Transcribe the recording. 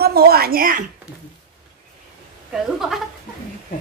Có mua à nha. Cự quá.